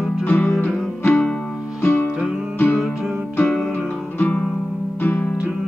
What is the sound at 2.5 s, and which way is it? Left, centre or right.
Music, left.